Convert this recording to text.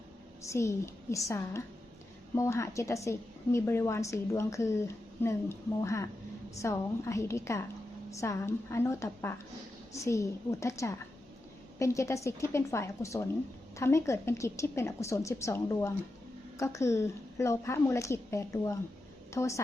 4. อิสสา โมหะเจตสิกมีบริวาร4ดวงคือ 1. โมหะ 2. อหิริกะ 3. อโนตัปปะ 4. อุทธัจจะ เป็นเจตสิกที่เป็นฝ่ายอกุศลทำให้เกิดเป็นจิตที่เป็นอกุศล12ดวง ก็คือ โลภะมูลจิต8ดวง โทสะ